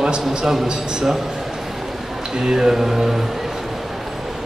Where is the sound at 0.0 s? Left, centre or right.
Right.